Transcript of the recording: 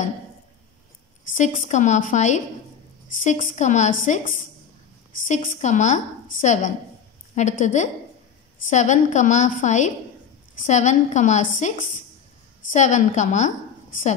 6, 5, 6, 6, 6, 7. அடுத்தது 7, 5, 7, 6, 7, 7.